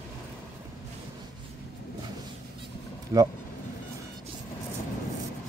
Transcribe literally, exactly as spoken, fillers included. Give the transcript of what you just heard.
לא.